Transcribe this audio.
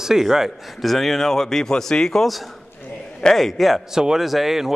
C, right. Does anyone know what B plus C equals? A, yeah. So what is A and what